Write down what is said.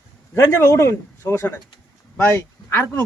যান যাবে, উঠুন, সমস্যা নাই। ভাই, আর কোনো।